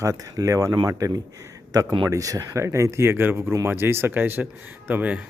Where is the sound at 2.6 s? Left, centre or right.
Right.